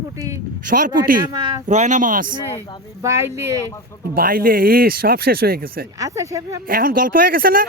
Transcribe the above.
সরপুটি, রয়না মাছ, বাইলে, বাইলে, এই সব শেষ হয়ে গেছে। আচ্ছা, এখন গল্প হয়ে গেছে না?